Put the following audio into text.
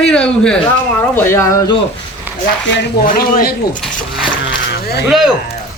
રહ્યું છે. અલા, મારો ભાઈ આવ્યો જો. અલા, તેની બોડી જોઈએ જો. શું રહ્યું?